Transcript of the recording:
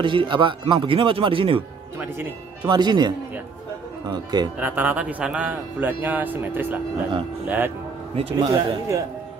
Di sini, apa emang begini apa cuma di sini, Bu? Cuma di sini. Cuma di sini ya? Ya. Oke. Rata-rata di sana bulatnya simetris lah, bulat. Bulat. Ini cuma ada. Ini juga.